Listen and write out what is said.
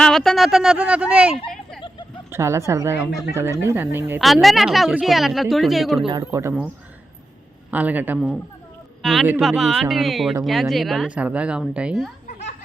వస్తుంది వస్తుంది వస్తుంది వస్తుంది. చాలా సరదాగా ఉంటుంది కదండి రన్నింగ్ అయితే. అందరినీ అట్లా ఉరికేయాలి, అట్లా తొండి చేయకూడదు. ఆడుకోవటము, అలగటము, నువ్వే తొండి చేసావు అనుకోవడము, ఇవన్నీ భలే సరదాగా ఉంటాయి.